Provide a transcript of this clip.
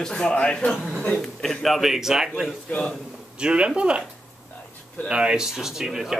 Spot, aye. That'll be exactly. Do you remember that? Alright, it's just taking the